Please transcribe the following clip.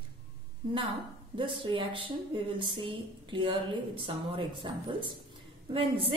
Now this reaction we will see clearly with some more examples. When